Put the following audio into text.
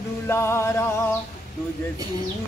दुलारा तुझे।